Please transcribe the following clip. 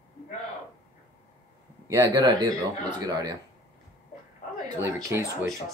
No. Yeah, good idea, Bill. That's a good idea. To leave your keys with you.